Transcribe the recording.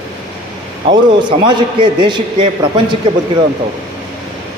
ಅವರು ಸಮಾಜಕ್ಕೆ, ದೇಶಕ್ಕೆ, ಪ್ರಪಂಚಕ್ಕೆ ಬದುಕಿರೋವಂಥವ್ರು.